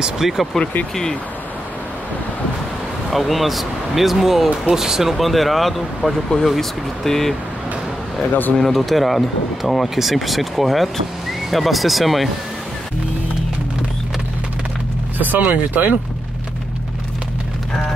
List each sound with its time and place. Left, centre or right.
0.0 s speech: centre
3.1 s speech: centre
5.1 s speech: centre
8.5 s speech: centre
15.1 s speech: right